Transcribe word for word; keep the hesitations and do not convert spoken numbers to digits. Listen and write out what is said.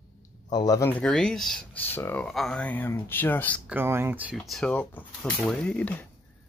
eleven degrees, so I am just going to tilt the blade.